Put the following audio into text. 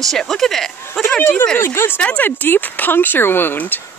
Ship. Look at that. Look how deep it is. Really good. That's a deep puncture wound.